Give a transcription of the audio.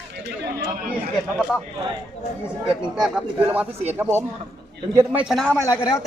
21นะครับเนาะ21หนึ่งแต้มครับนี่คือรางวัลพิเศษครับผมถึงจะไม่ชนะไม่อะไรก็แล้ว